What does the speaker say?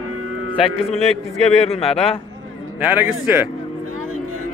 8 million 200 ga berilmadi, ha? Narigisi?